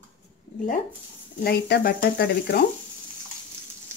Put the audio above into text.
இதில் லைட்டாக பட்டர் தடவிக்கிறோம்.